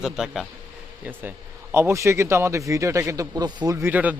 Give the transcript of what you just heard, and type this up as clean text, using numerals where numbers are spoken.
টাকা, ঠিক আছে। অবশ্যই কিন্তু আমাদের ভিডিওটা কিন্তু পুরো ফুল ভিডিওটা।